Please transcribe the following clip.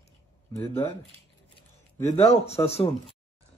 Видали? Видал, сосун?